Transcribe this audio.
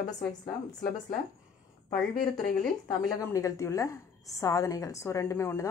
சிலபஸில் பல்வேறு துறைகளில் தமிழகம் நிகழ்த்தியுள்ள சாதனைகள். ஸோ ரெண்டுமே ஒன்று தான்.